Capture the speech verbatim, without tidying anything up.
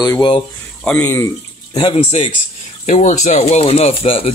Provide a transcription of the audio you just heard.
Really well. I mean, heaven's sakes, it works out well enough that the